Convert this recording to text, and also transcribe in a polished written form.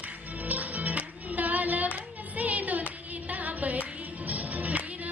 అందాల వయసేదో తెలితాపరి.